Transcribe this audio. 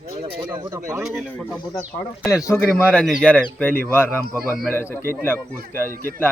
એટલે સુગ્રીવ મહારાજને જ્યારે પહેલી વાર રામ ભગવાન મળ્યા છે, કેટલા ખુશ થયા છે, કેટલા.